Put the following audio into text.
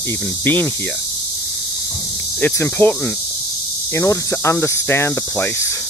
even been here. It's important in order to understand the place.